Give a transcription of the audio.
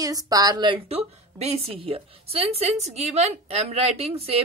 Is parallel to BC here. Since given, I am writing say.